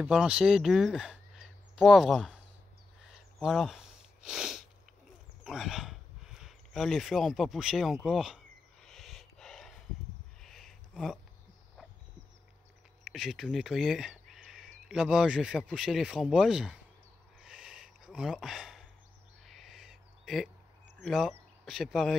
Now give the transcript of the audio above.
Balancé du poivre. Voilà. Voilà. Là, les fleurs n'ont pas poussé encore. Voilà. J'ai tout nettoyé. Là-bas, je vais faire pousser les framboises. Voilà. Et là, c'est pareil.